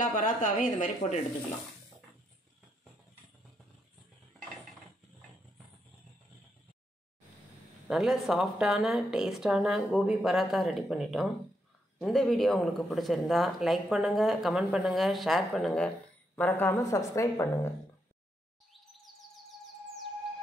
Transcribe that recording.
எல்லா பராத்தாவையும் இது மாதிரி போட்டு எடுத்துக்கலாம். நல்ல சாஃப்டான டேஸ்டான கோபி பராத்தா ரெடி பண்ணிட்டோம். இந்த வீடியோ உங்களுக்கு பிடிச்சிருந்தா லைக் பண்ணுங்கள், கமெண்ட் பண்ணுங்கள், ஷேர் பண்ணுங்கள், மறக்காமல் சப்ஸ்கிரைப் பண்ணுங்கள்.